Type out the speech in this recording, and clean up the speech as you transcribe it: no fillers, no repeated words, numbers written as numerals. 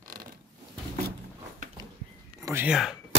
But yeah.